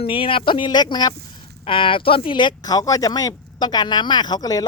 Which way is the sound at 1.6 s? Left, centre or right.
Left.